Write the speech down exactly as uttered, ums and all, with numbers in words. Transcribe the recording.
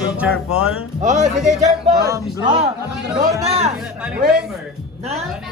Teacher Paul. Oh, si Teacher Paul. From Group. Oh, go na. Wait. Na.